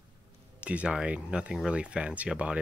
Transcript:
design, nothing really fancy about it.